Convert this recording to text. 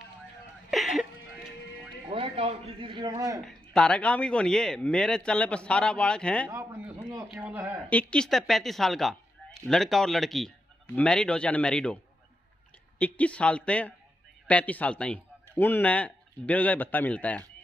कोई काम की चीज की हमने। थारा काम की कौन ये? मेरे चैनल पर सारा बालक है। 21 से 35 साल का लड़का और लड़की, मैरिड हो चाहे अनमैरिड हो, 21 साल ते 35 साल ताईं उनने बेरोजगारी भत्ता मिलता है।